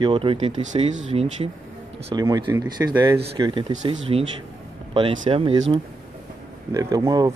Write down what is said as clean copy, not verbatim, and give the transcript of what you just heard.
E outra 8620. Essa ali é uma 8610, essa aqui é 8620. A aparência é a mesma. Deve ter alguma